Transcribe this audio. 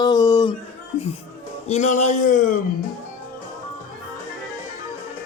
İnanayım.